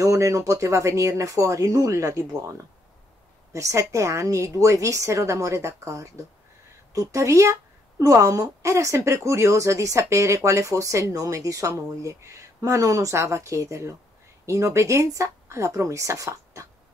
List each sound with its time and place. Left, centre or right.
0.0 s speech: right
3.5 s speech: right